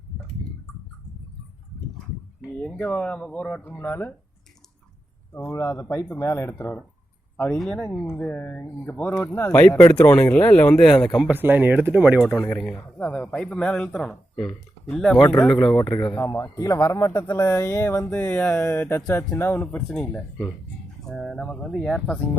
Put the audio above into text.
எங்கே நம்ம போர் ஓட்டணும்னாலும் அந்த பைப்பு மேலே எடுத்துடணும். அப்படி இல்லைன்னா இங்கே போர் ஓட்டுனா அது பைப் எடுத்துருவானுங்களா, இல்லை வந்து அந்த கம்ப்ரஸ் லைன் எடுத்துகிட்டு மடி ஓட்டணுங்கிறீங்களா? அந்த பைப்பு மேலே இழுத்துறணும். இல்லை. மோட்டர் உள்ளுக்குள்ளே ஓட்டிருக்கிறது. ஆமாம், கீழே வரமட்டத்திலேயே வந்து டச் ஆச்சுன்னா ஒன்றும் பிரச்சனை இல்லை. நமக்கு வந்து ஏர் பாசிங்.